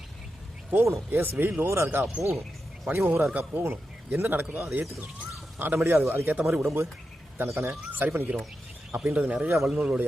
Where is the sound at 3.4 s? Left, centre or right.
Right.